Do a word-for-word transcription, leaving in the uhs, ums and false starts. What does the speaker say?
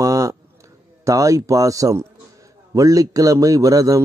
தாய் பாசம். வெள்ளிக்கிழமை விரதம்.